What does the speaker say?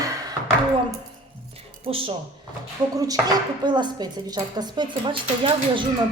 По що? По крючки купила спиці, дівчатка. Спиці, бачите, я в'яжу на